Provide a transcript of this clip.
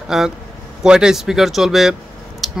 কয়টা স্পিকার চলবে।